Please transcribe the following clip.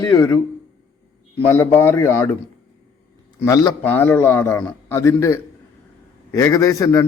വലിയൊരു മലബാറി ആടും നല്ല പാലുള്ള ആടാണ്. അതിന്റെ ഏകദേശം